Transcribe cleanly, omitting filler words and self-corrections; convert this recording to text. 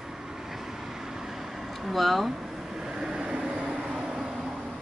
Well.